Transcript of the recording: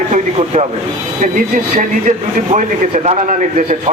তৈরি করতে হবে। সে নিজে দুটি বই লিখেছে নানা নানির দেশে।